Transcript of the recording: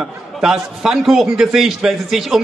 Das Pfannkuchengesicht, wenn sie sich um